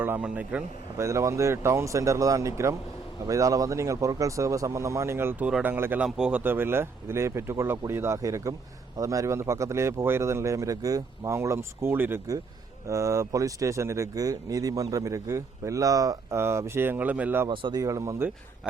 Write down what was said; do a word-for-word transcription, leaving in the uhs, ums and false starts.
நினைக்கிறேன். அப்போ இதில் வந்து டவுன் சென்டரில் தான் நிற்கிறோம். அப்போ இதால் வந்து நீங்கள் பொருட்கள் சேவை சம்மந்தமாக நீங்கள் தூர இடங்களுக்கெல்லாம் போக தேவையில்லை, இதிலேயே பெற்றுக்கொள்ளக்கூடியதாக இருக்கும். அது மாதிரி வந்து பக்கத்திலேயே புகையிரத நிலையம் இருக்குது, மாங்குளம் ஸ்கூல் இருக்குது, போலீஸ் ஸ்டேஷன் இருக்குது, நீதிமன்றம் இருக்குது. எல்லா அஹ், விஷயங்களும் எல்லா வசதிகளும் வந்து.